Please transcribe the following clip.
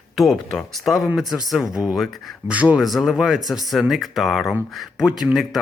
Тобто ставимо це все в вулик, бджоли заливають це все нектаром, потім нектар.